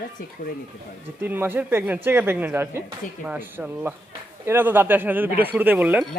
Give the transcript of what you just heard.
Check করে নিতে পারবে। যে 3 মাসের প্রেগনেন্ট, চেকে প্রেগনেন্ট আর কি। হ্যাঁ, চেকে। মাশাআল্লাহ। এরা তো দাঁতে আসে না, যদি ভিডিও শুরুতেই বললেন।